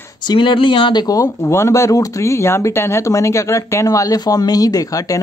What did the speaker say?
Similarly यहाँ देखो 1/√3, यहाँ भी 10 है, तो मैंने क्या करा 10 वाले फॉर्म में ही देखा, 10।